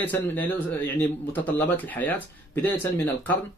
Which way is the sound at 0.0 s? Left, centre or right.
Centre.